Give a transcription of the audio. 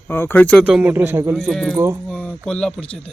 खंयचो तो मोटरसायकलीचो भुरगो? कोल्हापूरचे ते.